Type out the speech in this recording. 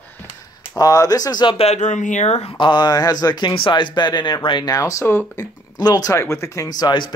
This is a bedroom here. It has a king-size bed in it right now, so a little tight with the king-size bed.